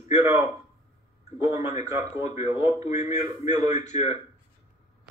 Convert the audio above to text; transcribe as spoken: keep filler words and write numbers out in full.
Šutirao, golman je kratko odbio loptu i Milović je.